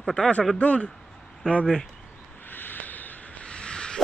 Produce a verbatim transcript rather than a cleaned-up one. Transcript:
Pataas hanggang doon. Grabe.